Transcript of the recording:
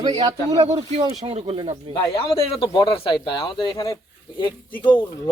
ভাই, এতগুলা গরু কিভাবে সংগ্রহ করলেন আপনি? ভাই আমাদের এটা তো বর্ডার সাইড ভাই, আমাদের এখানে একটিকেও।